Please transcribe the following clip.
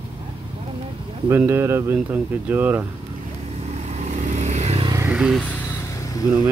Bendera Bintang Kejora di Gunung.